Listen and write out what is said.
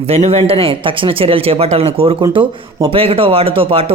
వెంటనే తక్షణ చర్యలు చేపట్టాలని కోరుకుంటూ 31వ వార్డుతో పాటు.